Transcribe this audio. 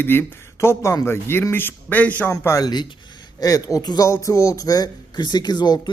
Toplamda 25 amperlik, evet, 36 volt ve 48 voltluk.